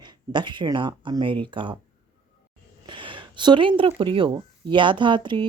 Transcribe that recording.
Dakshina America. ಸುರೇಂದ್ರಪುರಿಯು ಯಾದಾದ್ರಿ.